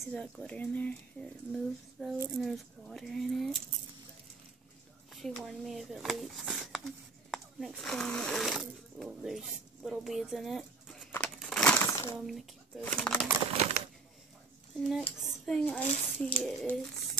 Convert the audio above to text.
See that glitter in there? It moves though, and there's water in it. She warned me if it leaks. Next thing is, well, there's little beads in it, so I'm gonna keep those in there. The next thing I see is